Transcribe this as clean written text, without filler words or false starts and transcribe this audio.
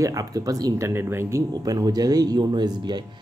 आपके पास internet banking open हो जाएगा, योनो SBI।